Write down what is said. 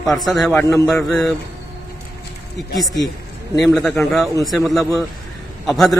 पार्षद है ward number 21 की नेमलता कंडरा, उनसे मतलब अभद्र।